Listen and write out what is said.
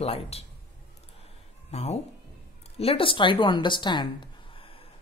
Now, let us try to understand.